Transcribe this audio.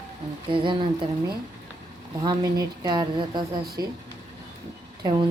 आणि त्याच्यानंतर मी 10 मिनिट का अर्धा तास अशी ठेवून.